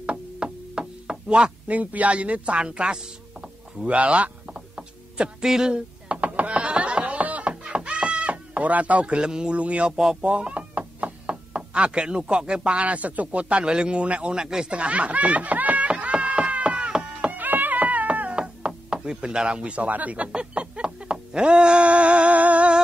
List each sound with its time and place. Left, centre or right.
0.0 s chop: right
4.6 s a sound: centre
10.2 s chop: right
11.5 s speech: right
14.4 s speech: centre
14.7 s snicker: right
17.3 s cat: right
18.4 s chopping: centre